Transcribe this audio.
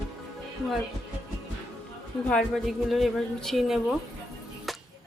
ঘর বাড়িগুলো এবার গুছিয়ে নেব।